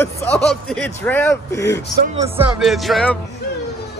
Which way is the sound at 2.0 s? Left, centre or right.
Centre.